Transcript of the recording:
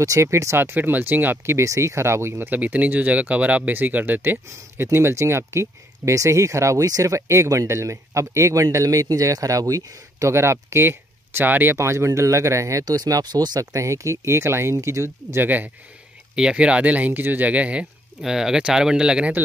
तो 6 feet 7 feet mulching आपकी वैसे ही ख़राब हुई, मतलब इतनी जो जगह कवर आप वैसे ही कर देते, इतनी मल्चिंग आपकी वैसे ही ख़राब हुई सिर्फ एक बंडल में। अब एक बंडल में इतनी जगह ख़राब हुई तो अगर आपके 4 या 5 बंडल लग रहे हैं तो इसमें आप सोच सकते हैं कि एक लाइन की जो जगह है या फिर आधे लाइन की जो जगह है, अगर 4 बंडल लग रहे हैं तो।